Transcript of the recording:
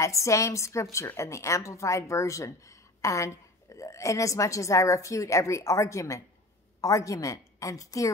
That same scripture in the Amplified Version, and inasmuch as I refute every argument and theory.